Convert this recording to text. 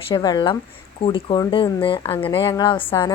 പക്ഷെ വെള്ളം കൂടിക്കൊണ്ട് നിന്ന്. അങ്ങനെ ഞങ്ങൾ അവസാനം.